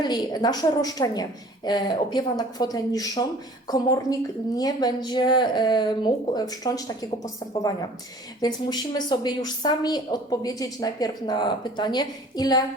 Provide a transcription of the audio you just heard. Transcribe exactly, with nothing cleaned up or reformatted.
Nasze roszczenie opiewa na kwotę niższą, komornik nie będzie mógł wszcząć takiego postępowania. Więc musimy sobie już sami odpowiedzieć najpierw na pytanie, ile